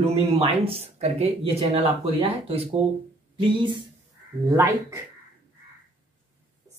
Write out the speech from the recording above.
blooming minds करके ये channel आपको दिया है, तो इसको प्लीज लाइक,